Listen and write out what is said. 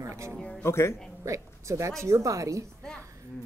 Erection. Okay. Right. So that's your body.